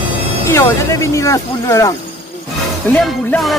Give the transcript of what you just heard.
Iyo, jadi bini lah 10 urang. Kalian pulang lah